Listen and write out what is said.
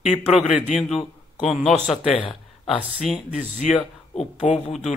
E progredindo com nossa terra. Assim dizia o povo do.